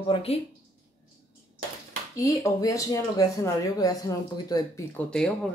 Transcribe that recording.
Por aquí. Y os voy a enseñar lo que voy a cenar yo, que voy a cenar un poquito de picoteo, porque